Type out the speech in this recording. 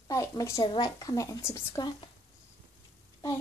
Bye. Make sure to like, comment, and subscribe. Bye.